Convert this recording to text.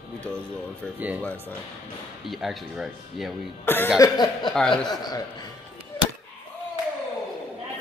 We thought it was a little unfair for the last time. Yeah, actually, right. Yeah, we got it. All right, let's. All right.